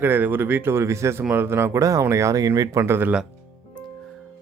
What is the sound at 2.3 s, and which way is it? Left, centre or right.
Speech, right.